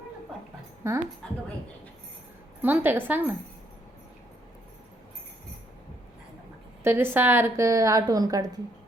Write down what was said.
हां, म्हणतंय का सांग ना. तरी सारखं आठवण काढते.